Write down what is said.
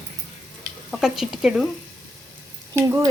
ఒక చిటికెడు హింగు.